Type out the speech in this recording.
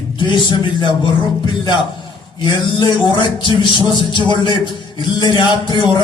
ദ്വേഷമില്ല, വെറുപ്പില്ല എന്ന് ഉറച്ചു വിശ്വസിച്ചുകൊണ്ട് ഇന്ന് രാത്രി.